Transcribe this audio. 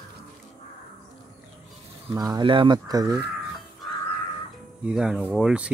നാലാമത്തത് ഇതാണ്, ഓൾ.